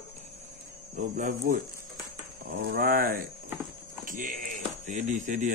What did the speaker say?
12 volt. Alright. Okay, steady steady.